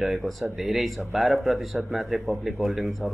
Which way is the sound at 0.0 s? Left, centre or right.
Centre.